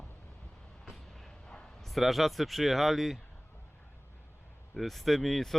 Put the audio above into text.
Strażacy przyjechali z tymi, co